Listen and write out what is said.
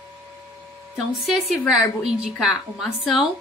Então, se esse verbo indicar uma ação,